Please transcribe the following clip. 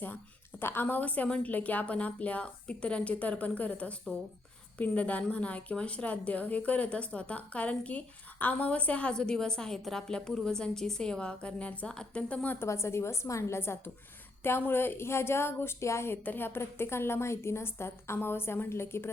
आता अमावस्या म्हटलं की आपण आपल्या पितरांचे तर्पण करत असतो, पिंडदान म्हणा किंवा श्राद्ध हे करत असतो. आता कारण की अमावस्या हा जो दिवस आहे तर आपल्या पूर्वजांची सेवा करण्याचा अत्यंत महत्त्वाचा दिवस मानला जातो. त्यामुळे ह्या ज्या गोष्टी आहेत तर ह्या प्रत्येकाला माहिती नसतात. अमावस्या म्हटलं की.